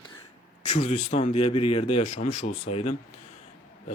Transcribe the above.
Kürdistan diye bir yerde yaşamış olsaydım.